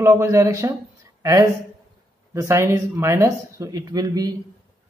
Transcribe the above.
Clockwise direction, as the sign is minus, so it will be